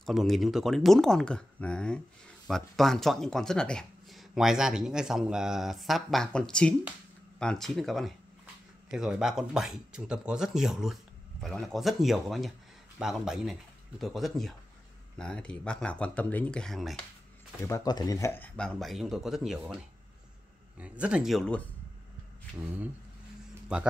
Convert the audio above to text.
Con 1000 chúng tôi có đến 4 con cơ. Đấy. Và toàn chọn những con rất là đẹp. Ngoài ra thì những cái dòng sáp 3 con 9, 3 con 9 này các bác này. Thế rồi 3 con 7 trung tâm có rất nhiều luôn. Phải nói là có rất nhiều các bác nhá. 3 con 7 như này, chúng tôi có rất nhiều. Đấy, thì bác nào quan tâm đến những cái hàng này thì bác có thể liên hệ. 3 con 7 chúng tôi có rất nhiều các bác này. Đấy, rất là nhiều luôn. Ừ. Và các